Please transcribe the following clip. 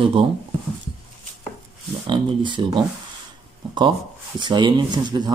Seconde, 1 milliseconde, d'accord. حيت هي من تنجبدها.